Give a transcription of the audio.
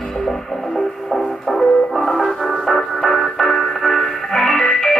(no speech)